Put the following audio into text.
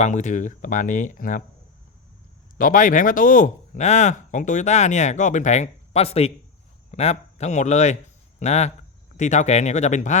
วางมือถือประมาณนี้นะครับ ต่อไปแผงประตูนะของโตโยต้าเนี่ยก็เป็นแผงพลาสติก นะครับทั้งหมดเลยนะที่เท้าแขนเนี่ยก็จะเป็นผ้า